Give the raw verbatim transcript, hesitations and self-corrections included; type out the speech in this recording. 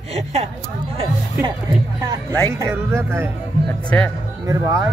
Like जरूरत है। अच्छा। मेरे भाई।